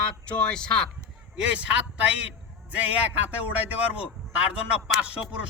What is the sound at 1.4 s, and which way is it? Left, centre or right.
Speech, centre.